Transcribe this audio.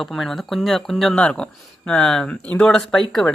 Dopamine வந்து கொஞ்சம் கொஞ்சம் தான் இருக்கும். இதோட ஸ்பைக்கை விட.